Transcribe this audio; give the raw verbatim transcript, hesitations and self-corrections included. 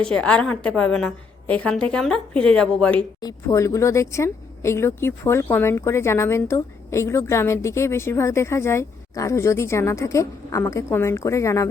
আর হাঁটতে পারবে না। এখান থেকে আমরা ফিরে যাব বাড়ি। এই ফলগুলো দেখছেন, এগুলো কি ফল কমেন্ট করে জানাবেন তো। এগুলো গ্রামের দিকেই বেশিরভাগ দেখা যায়। কারো যদি জানা থাকে আমাকে কমেন্ট করে জানাবেন।